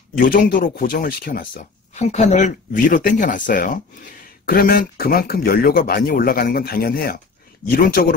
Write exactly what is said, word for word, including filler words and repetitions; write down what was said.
요 정도로 고정을 시켜놨어. 한 칸을 위로 당겨놨어요. 그러면 그만큼 연료가 많이 올라가는 건 당연해요. 이론적으로.